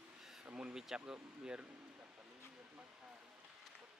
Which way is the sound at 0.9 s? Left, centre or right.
Centre.